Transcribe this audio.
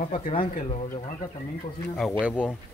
Para que vean que los de Oaxaca también cocinan. A huevo.